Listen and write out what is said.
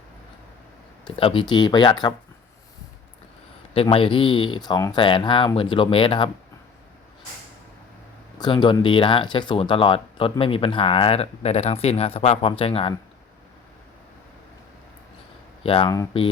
ติด LPG ประหยัดครับ เลขไมล์อยู่ที่250,000กิโลเมตรนะครับ เครื่องยนต์ดีนะฮะ เช็คศูนย์ตลอด รถไม่มีปัญหาใดๆทั้งสิ้นครับ สภาพพร้อมใช้งาน ยางปี